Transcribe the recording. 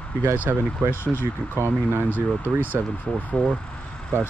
If you guys have any questions, you can call me 903-744-5.